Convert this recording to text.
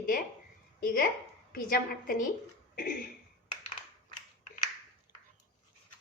ಇದೆ. ಈಗ ಪಿಜ್ಜಾ ಮಾಡ್ತೀನಿ.